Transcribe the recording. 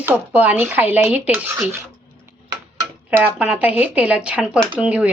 सोपं आणि खायलाही टेस्टी. तर आपण आता हे तेलात छान परतून घेऊया.